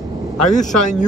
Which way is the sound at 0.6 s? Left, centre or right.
Left.